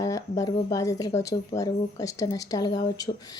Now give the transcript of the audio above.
బరువు బాధ్యతలు కావచ్చు, బరువు కష్ట నష్టాలు కావచ్చు.